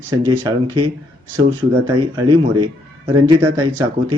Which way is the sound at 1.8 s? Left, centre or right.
Centre.